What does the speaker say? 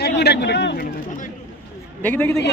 এক মিনিট, এক মিনিট, এক মিনিট। দেখি দেখি দেখি।